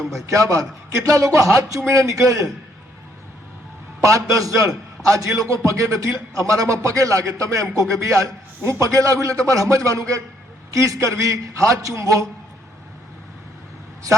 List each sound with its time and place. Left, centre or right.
0.0 s a man's voice: centre
0.3 s a man's voice: right
4.0 s a man's voice: right